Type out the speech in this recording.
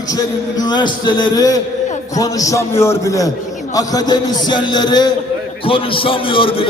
Ülkenin üniversiteleri konuşamıyor bile. Akademisyenleri konuşamıyor bile.